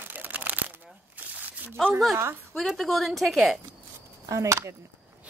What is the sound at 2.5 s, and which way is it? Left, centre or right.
A woman's voice, centre.